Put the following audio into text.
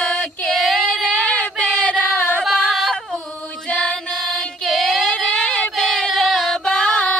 के रे बेरबा, पूजन के रे बेरबा।